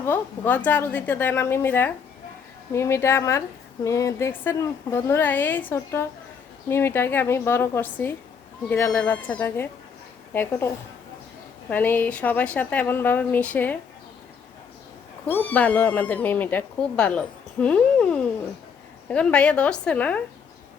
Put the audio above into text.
ঘর ঝাড়ু দিতে দেয় না মিমিরা। মিমিটা আমার, দেখছেন বন্ধুরা, এই ছোট্ট মিমিটাকে আমি বড় করছি, বিড়ালের বাচ্চাটাকে। এখন মানে সবার সাথে এমনভাবে মিশে, খুব ভালো আমাদের মিমিটা, খুব ভালো। এখন ভাইয়া ধরছে না।